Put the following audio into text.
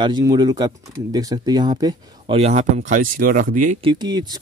Charging module का देख सकते हैं यहाँ पे, और यहाँ पे हम खाली सिल्वर रख दिए क्योंकि।